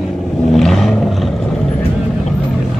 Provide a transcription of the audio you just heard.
(no speech)